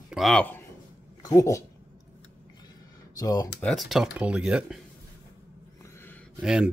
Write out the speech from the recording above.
Wow. Cool. So that's a tough pull to get. And